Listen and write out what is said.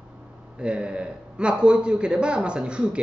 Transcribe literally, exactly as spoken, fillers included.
えー、まあこう言ってよければまさに風景。